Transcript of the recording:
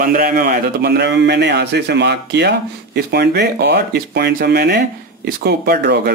15 mm आया था। तो 15 mm मैंने यहाँ से इसे मार्क किया इस पॉइंट पे, और इस पॉइंट से मैंने इसको ऊपर ड्रॉ कर।